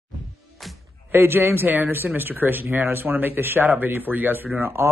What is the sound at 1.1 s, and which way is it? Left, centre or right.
Speech, right.